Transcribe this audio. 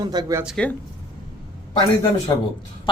থাকবে আজকে? পানির দামে শরবত।